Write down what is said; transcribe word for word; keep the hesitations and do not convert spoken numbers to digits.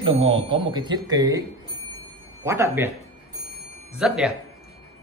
Đồng hồ có một cái thiết kế quá đặc biệt, rất đẹp.